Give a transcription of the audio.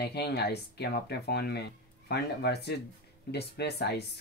देखेंगे गाइस कि हम अपने फ़ोन में front versus display size.